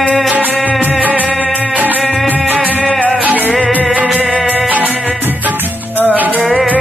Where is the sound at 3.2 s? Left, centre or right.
Right.